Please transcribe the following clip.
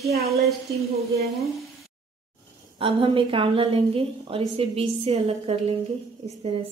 ये आंवला स्टीम हो गया है। अब हम एक आंवला लेंगे और इसे बीज से अलग कर लेंगे इस तरह।